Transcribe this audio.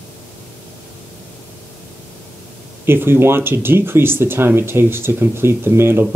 If we want to decrease the time it takes to complete the Mandelbrot